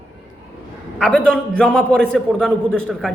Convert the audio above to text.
আবেদন জমা পড়েছে প্রধান উপদেষ্টার।